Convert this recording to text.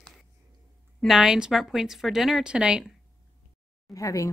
9 SmartPoints for dinner tonight. I'm having